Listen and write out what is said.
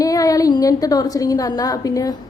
അയാൾ ഇങ്ങനത്തെ ടോർച്ചറിങ് തന്നാൽ പിന്നെ.